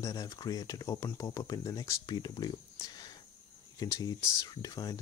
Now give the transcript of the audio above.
that I've created, open pop-up in the NextPW. You can see it's defined